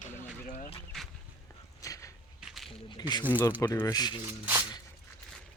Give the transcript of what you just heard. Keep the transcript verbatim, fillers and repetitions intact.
কি সুন্দর পরিবেশ।